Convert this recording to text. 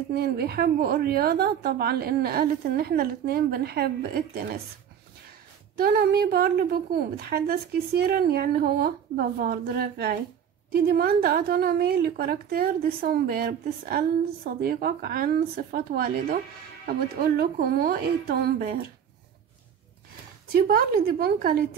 الاتنين بيحبوا الرياضة، طبعا لأن قالت ان إحنا الاتنين بنحب التنس. Ton ami parle beaucoup، بتحدث كثيرا، يعني هو bavard رغاي. Tu demandes à ton ami le caractère de son père، بتسأل صديقك عن صفة والده، فبتقول له comment est ton père. Tu parles des bonnes qualités.